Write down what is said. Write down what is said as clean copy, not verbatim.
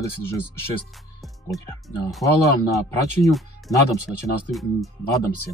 26 godina. Hvala vam na praćenju, nadam se da će nastaviti, nadam se.